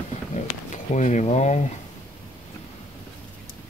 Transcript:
That's plenty long.